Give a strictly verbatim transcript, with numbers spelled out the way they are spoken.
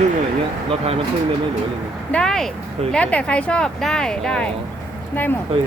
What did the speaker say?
ผึ้งอะไรเงี้ยเราทานน้ำผึ้งได้ไหมหรือว่ายังไง ได้ เคย แล้วแต่ใครชอบได้ได้ อ๋อ ได้หมด เคย